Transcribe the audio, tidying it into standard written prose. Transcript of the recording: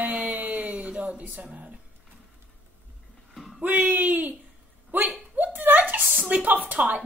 I'd be so mad. Wee! Wait, what did I just slip off tight?